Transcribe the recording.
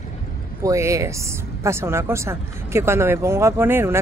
Pues pasa una cosa, que cuando me pongo a poner una